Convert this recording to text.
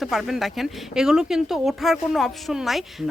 পারবেন। দেখেন এগুলো কিন্তু ওঠার কোনো অপশন নাই।